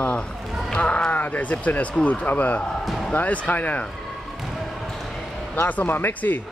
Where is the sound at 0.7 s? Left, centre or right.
Left.